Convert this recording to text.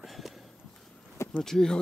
Znači,